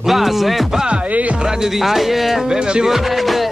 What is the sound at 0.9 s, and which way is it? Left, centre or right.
Music, right.